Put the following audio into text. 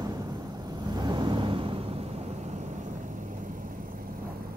(no speech)